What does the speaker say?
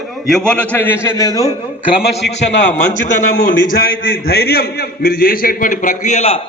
ఎవ్వరు వచ్చినా చేసేది లేదు. క్రమశిక్షణ, మంచితనము, నిజాయితీ, ధైర్యం మీరు చేసేటువంటి ప్రక్రియల.